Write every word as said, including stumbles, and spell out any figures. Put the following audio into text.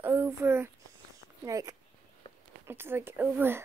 Over, like, it's like over.